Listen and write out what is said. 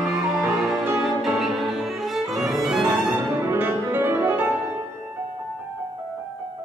(no speech)